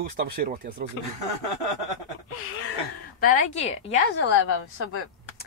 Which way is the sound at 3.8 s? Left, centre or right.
Left.